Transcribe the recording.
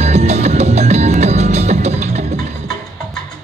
(no speech)